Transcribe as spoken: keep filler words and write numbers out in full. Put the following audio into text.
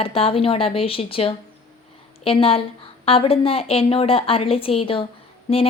കർത്താവിനോടപേക്ഷിച്ചു. എന്നാൽ അവിടുന്ന് എന്നോട് അരുളിച്ചെയ്തു, നിന.